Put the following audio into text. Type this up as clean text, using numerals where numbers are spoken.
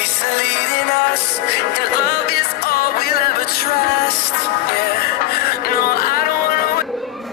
Leading us, and love is all we'll ever trust. Yeah, no, I don't wanna.